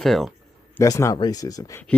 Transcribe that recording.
That's not racism. He